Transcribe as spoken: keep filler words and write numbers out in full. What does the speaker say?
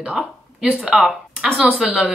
Idag. Just för, ja, alltså de svullnade.